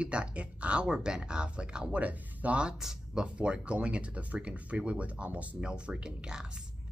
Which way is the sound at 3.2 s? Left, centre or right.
Right.